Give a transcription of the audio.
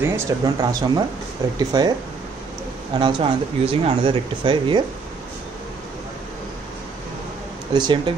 A step down transformer, rectifier, and also using another rectifier here. At the same time